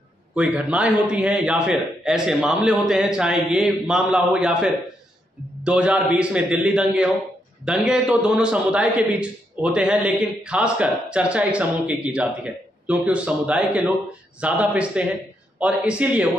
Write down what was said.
कोई घटनाएं होती हैं या फिर ऐसे मामले होते हैं, चाहे ये मामला हो या फिर 2020 में दिल्ली दंगे हो, दंगे तो दोनों समुदाय के बीच होते हैं, लेकिन खासकर चर्चा एक समूह की की जाती है क्योंकि उस समुदाय के लोग ज्यादा पिसते हैं और इसीलिए।